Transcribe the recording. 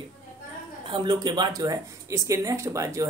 हम लोग के बाद जो है इसके नेक्स्ट बाद जो।